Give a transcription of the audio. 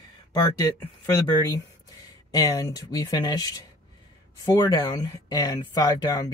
Barked it for the birdie, and we finished 4 down and 5 down.